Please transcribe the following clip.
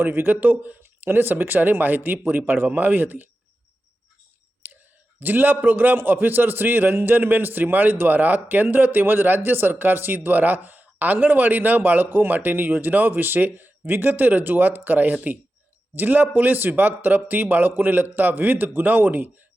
વિગતો અને સમીક્ષાની માહિતી પૂરી પાડવામાં આવી હતી. જિલ્લા પ્રોગ્રામ ઓફિસર શ્રી રંજનબેન શ્રીમાળી દ્વારા કેન્દ્ર તેમજ રાજ્ય સરકારશ્રી દ્વારા આંગણવાડીના બાળકો માટેની યોજનાઓ વિશે વિગતે રજૂઆત કરાઈ હતી. જિલ્લા પોલીસ વિભાગ તરફથી બાળકોને લગતા વિવિધ ગુનાઓની